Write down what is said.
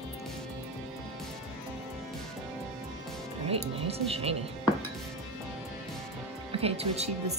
All right, nice and shiny. Okay, to achieve this